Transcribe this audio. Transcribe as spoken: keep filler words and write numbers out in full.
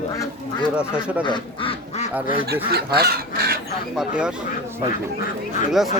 জোড়া ছয়শো টাকা। আর এই দেশি হাঁস, পাতি হাঁস? ছয়শো। এগুলো।